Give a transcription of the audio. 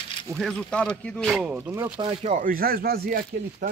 O resultado aqui do meu tanque, ó. Eu já esvaziei aquele tanque.